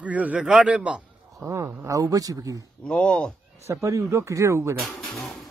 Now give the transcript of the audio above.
زګاډه ما. ها، او بچی پکې دي. نو. سفر یو ډوک ډېره اوبه ده.